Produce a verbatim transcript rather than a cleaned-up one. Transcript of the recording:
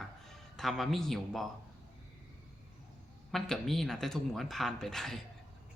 ถามว่ามีหิวบ่ มันก็มีนะ แต่ทุกมื้อมันผ่านไปได้